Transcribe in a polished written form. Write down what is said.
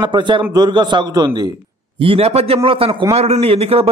ప్రచారం జోరుగా సాగుతోంది. ఈ నేపథ్యంలో తన కుమారుడిని ఎన్నికల